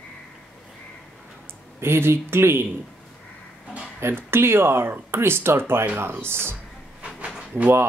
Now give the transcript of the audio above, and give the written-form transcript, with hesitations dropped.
Very clean and clear crystal toy guns. Wow.